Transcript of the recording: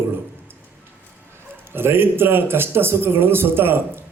ರೈತರ ಕಷ್ಟ ಸುಖಗಳನ್ನು ಸ್ವತಃ.